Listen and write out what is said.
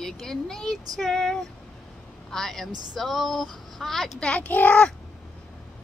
Again, nature. I am so hot back here.